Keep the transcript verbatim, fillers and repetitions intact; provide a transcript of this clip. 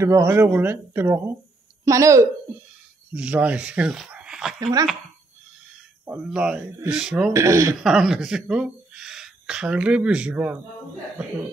दैमाखौ लेंहरलाय दैमाखौ। मानो? लायसै। लेंहरां। लाय बेसेबां खांदो बेसेबां।